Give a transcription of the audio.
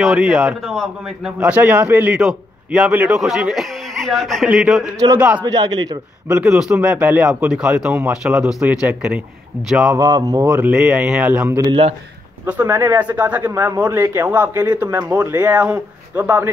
हो रही यार। बताऊं आपको मैं इतना खुश। अच्छा यहाँ पे लीटो, यहाँ पे लीटो खुशी में लीटो, चलो घास पे जाके लीटो। बल्कि दोस्तों मैं पहले आपको दिखा देता हूँ, माशाल्लाह दोस्तों ये चेक करें, जावा मोर ले आए हैं अल्हम्दुलिल्लाह। दोस्तों मैंने वैसे कहा था कि मैं मोर लेके आऊँगा आपके लिए, तो मैं मोर ले आया हूँ। तो अब आपने।